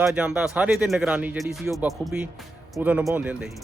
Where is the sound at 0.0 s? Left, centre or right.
Centre.